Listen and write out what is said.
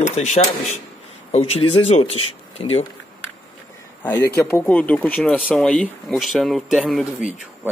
Outras chaves, eu utilizo as outras, entendeu? Aí daqui a pouco eu dou continuação aí, mostrando o término do vídeo.